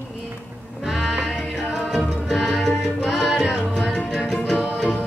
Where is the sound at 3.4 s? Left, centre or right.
Centre.